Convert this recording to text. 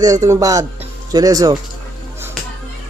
তুমি বাদ, চলে এসো।